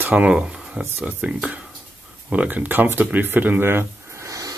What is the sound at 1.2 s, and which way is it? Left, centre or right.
Speech, right.